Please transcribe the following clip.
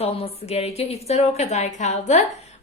Olması gerekiyor. İftara o kadar kaldı.